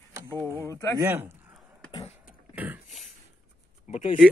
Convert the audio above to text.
Bo tak? Wiem. Bo to jest.